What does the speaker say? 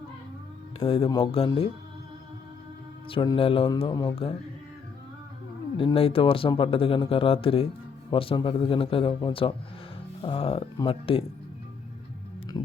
ఇది మొగ్గ అండి. చూడండి ఎలా ఉందో మొగ్గ. నిన్నైతే వర్షం పడ్డది కనుక, రాత్రి వర్షం పడ్డది కనుక ఇది కొంచెం మట్టి.